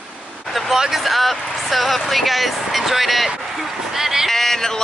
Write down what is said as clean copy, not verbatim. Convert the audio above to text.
The vlog is up, so hopefully you guys enjoyed it. And